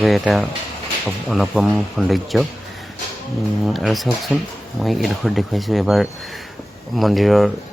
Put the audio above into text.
এটা অনুপম সৌন্দৰ্য। আৰু চাওকচোন, মই এইডোখৰত দেখুৱাইছোঁ এবাৰ মন্দিৰৰ।